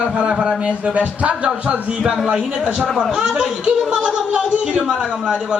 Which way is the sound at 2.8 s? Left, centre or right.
Centre.